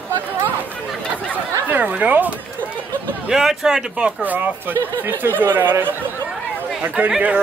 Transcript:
Buck her off. There we go. Yeah, I tried to buck her off, but she's too good at it. I couldn't get her.